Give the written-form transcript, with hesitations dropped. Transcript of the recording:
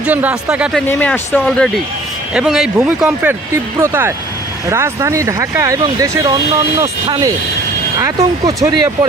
রাস্তাঘাটে নেমে আসছে অলরেডি এবং এই ভূমিকম্পের তীব্রতায় রাজধানী ঢাকা এবং দেশের অন্য অন্য স্থানে আতঙ্ক ছড়িয়ে পড়ে।